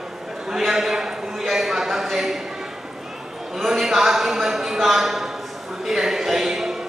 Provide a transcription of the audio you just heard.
Media के माध्यम से। उन्होंने कहा कि मन की बात खुलती रहनी चाहिए।